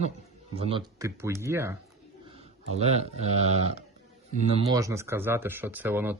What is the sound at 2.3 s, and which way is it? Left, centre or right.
Speech, centre.